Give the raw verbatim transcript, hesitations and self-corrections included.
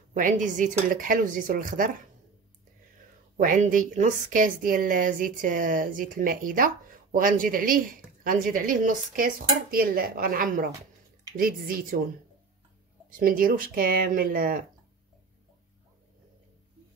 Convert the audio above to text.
وعندي الزيتون الكحل والزيتون الأخضر، وعندي نص كاس ديال زيت زيت المائدة، وغنزيد عليه غنزيد عليه نص كاس آخر ديال غنعمرو زيت الزيتون باش ما نديروش كامل.